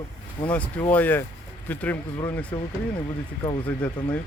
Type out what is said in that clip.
Вона співає в підтримку Збройних сил України. Буде цікаво, зайдете на YouTube.